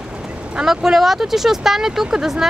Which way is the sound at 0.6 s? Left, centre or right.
Centre.